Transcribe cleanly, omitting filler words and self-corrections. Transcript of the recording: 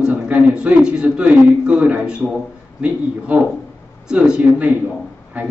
层的概念。所以其实对于各位来说，你以后这些内容还可